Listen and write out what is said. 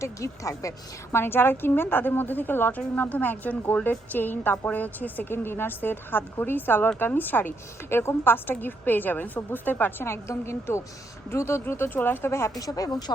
Gift থাকবে। মানে যারা কিনবেন তাদের মধ্যে থেকে লটারির মাধ্যমে একজন গোল্ডের চেইন, তারপরে হচ্ছে second dinner set, হাতঘড়ি, salwar kameez, sari, এরকম 5টা গিফট পেয়ে যাবেন। সো বুঝতে পারছেন, একদম কিন্তু দ্রুত দ্রুত চলে আসতে হবে হ্যাপি শপে এবং।